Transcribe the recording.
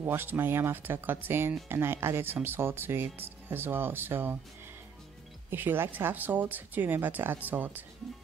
Washed my yam after cutting, and I added some salt to it as well. So if you like to have salt, do remember to add salt.